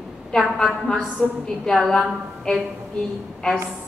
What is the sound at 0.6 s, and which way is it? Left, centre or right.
A woman's voice, centre.